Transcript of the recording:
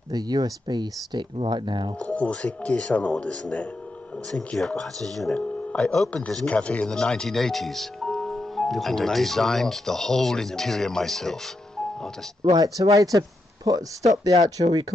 The USB stick right now. ここを設計したのをですね、1980年。 I opened this cafe in the 1980s, and I designed the whole interior myself. Right, so I had to stop the actual recording.